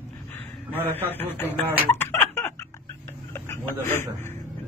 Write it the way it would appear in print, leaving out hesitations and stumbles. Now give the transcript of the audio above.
ما حرکت وکړ، لاړو. مو دغه ته.